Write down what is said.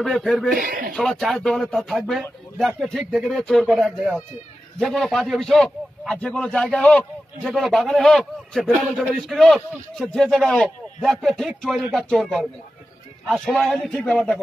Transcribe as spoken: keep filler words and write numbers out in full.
ফেরবে, সবার চায়ের দোকানে তার থাকবে, দেখবে ঠিক দেখে দেখে চোর করে এক জায়গায় হচ্ছে। যে কোনো পার্টি অফিস হোক আর যে কোনো জায়গায় হোক, যে কোনো বাগানে হোক, সে ব্রাহ্মণ চকের স্কুলে হোক, সে যে জায়গায় হোক, দেখবে ঠিক চোরের কাজ চোর করবে। আর সময় হলে ঠিক ব্যাপারটা।